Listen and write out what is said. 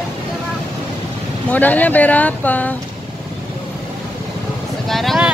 Modalnya berapa? Sekarang.